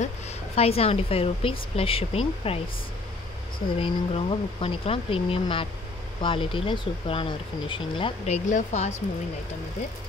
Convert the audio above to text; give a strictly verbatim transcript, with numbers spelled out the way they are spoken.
Five seventy five rupees plus shipping price. So இது வேணுங்கிறவங்க book பண்ணிக்கலாம். ப்ரீமியம் மேட் குவாலிட்டியில் சூப்பரான ஒரு ஃபினிஷிங்கில் regular fast moving item இது.